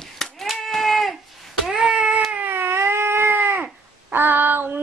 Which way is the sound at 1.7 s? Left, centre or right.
Centre.